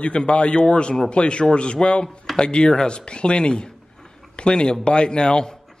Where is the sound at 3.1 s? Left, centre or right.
Left.